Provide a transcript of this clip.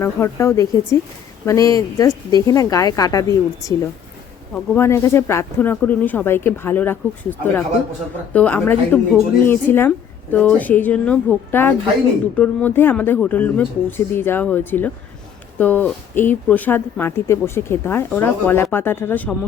রান্নাঘরটাও দেখেছি, মানে জাস্ট দেখে না গায়ে কাটা দিয়ে উঠছিল। ভগবানের কাছে প্রার্থনা করি উনি সবাইকে ভালো রাখুক, সুস্থ রাখুক। তো আমরা যেহেতু ভোগ নিয়েছিলাম, তো সেই জন্য ভোগটা দুপুর 2টোর মধ্যে আমাদের হোটেল রুমে পৌঁছে দিয়ে যাওয়া হয়েছিল। তো এই প্রসাদ মাটিতে বসে খেতে হয়, ওরা কলা পাতা টাতা সমস্ত।